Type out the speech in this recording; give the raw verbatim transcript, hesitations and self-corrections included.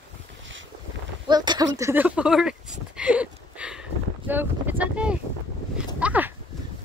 Welcome to the forest. Go. It's okay. Ah!